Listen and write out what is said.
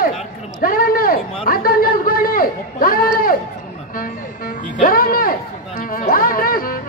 జరగండి, అర్థం చేసుకోండి, జరగాలి, జరగండి.